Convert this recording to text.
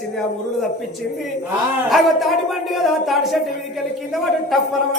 ఆ మురుడు తప్పించింది. ఆగో తాటి బండి కదా, తాటి చెట్టు మీదకి కింద వాడు టప్పన.